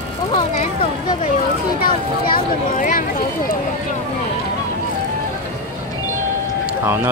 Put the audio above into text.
我好难懂这个游戏到底是要怎么让宝可梦进化。好，那。